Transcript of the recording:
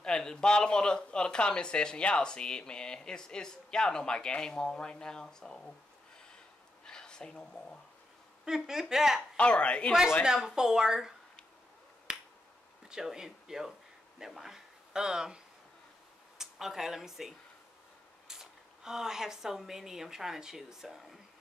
At the bottom of the comment section, y'all see it, man. It's y'all know my game on right now, so say no more. All right. Anyway. Question number 4. Yo, never mind. Okay, let me see. Oh, I have so many. I'm trying to choose some.